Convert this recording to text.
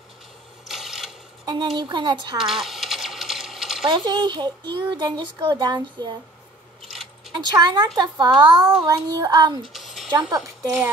And then you can attack. But if they hit you, then just go down here. And try not to fall when you jump up there.